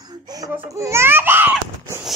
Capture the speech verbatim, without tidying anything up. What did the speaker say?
Det var så bra.